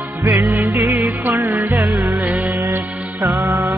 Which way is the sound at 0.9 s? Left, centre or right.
Right.